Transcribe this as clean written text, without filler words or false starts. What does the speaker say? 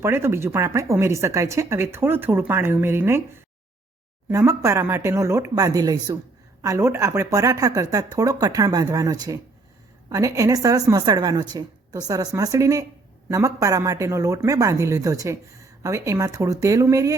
પડે તો બીજું પણ આપણે ઉમેરી શકાય છે. હવે થોડું થોડું પાણી ઉમેરીને નમકપારા માટેનો લોટ બાંધી લઈશું. આ લોટ આપણે પરાઠા કરતાં થોડો કઠણ બાંધવાનો છે અને એને સરસ મસળવાનો છે. તો સરસ મસળીને નમકપારા માટેનો લોટ મેં બાંધી લીધો છે. હવે એમાં થોડું તેલ ઉમેરીએ.